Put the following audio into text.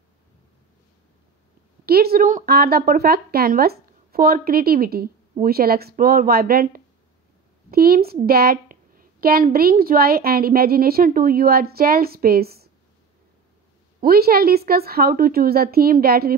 Kids' rooms are the perfect canvas for creativity. We shall explore vibrant themes that can bring joy and imagination to your child's space. We shall discuss how to choose a theme that